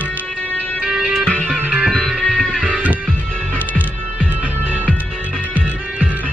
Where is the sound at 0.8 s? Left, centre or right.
Right.